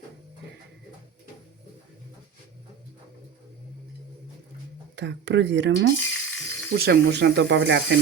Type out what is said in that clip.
Так, провіримо. Уже можна додати.